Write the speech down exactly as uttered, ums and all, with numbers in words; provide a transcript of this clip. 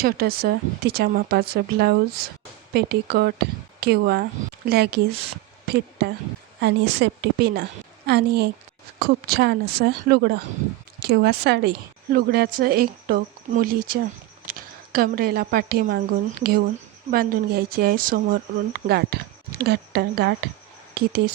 छोटंसं तिच्या मापाचं blouse, petticoat किंवा लॅगीज, फिट्टा आणि सेफ्टी पिना आणि एक खूप छान असं लुगडं किंवा साडी. लुगड्याचं एक टोक मुलीच्या कमरेला पाठीमागून घेऊन बांधून घ्यायची आहे. समोरून गाठ, घट्ट गाठ की ते.